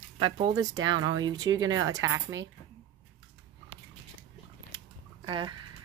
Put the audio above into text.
If I pull this down, are you two gonna attack me?